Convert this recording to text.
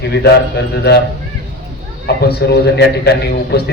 ठेवीदार, कर्जदार, आपण सर्वजण या ठिकाणी उपस्थित.